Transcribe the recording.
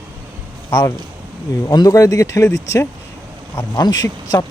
আর অন্ধকারের দিকে ঠেলে দিচ্ছে, আর মানসিক চাপ।